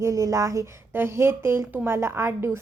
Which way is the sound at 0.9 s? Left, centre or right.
Right.